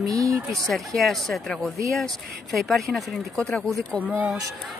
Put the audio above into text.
Της αρχαίας τραγωδίας. Θα υπάρχει ένα θρηνητικό τραγούδι Κωμός.